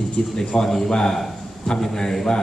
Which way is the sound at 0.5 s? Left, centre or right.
Left.